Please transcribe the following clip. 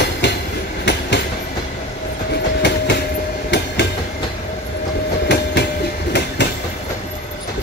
(no speech)